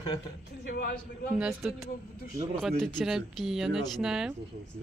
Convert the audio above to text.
У нас тут кототерапия ночная.